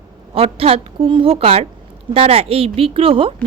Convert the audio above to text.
অর্থাৎ কুম্ভকার দ্বারা এই বিগ্রহ।